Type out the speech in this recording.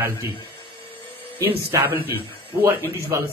Instability, poor individuals.